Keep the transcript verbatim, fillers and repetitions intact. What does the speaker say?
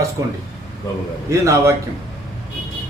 రాసుకోండి, ఇది నా వాక్యం.